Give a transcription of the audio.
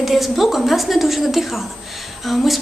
Ідея з блогом нас не дуже надихала. Ми